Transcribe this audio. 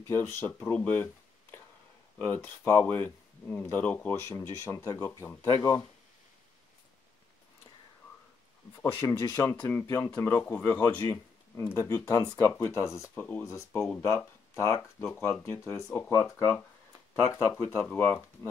Pierwsze próby trwały do roku 85. W 85 roku wychodzi debiutancka płyta zespołu DAB. Tak, dokładnie, to jest okładka. Tak, ta płyta była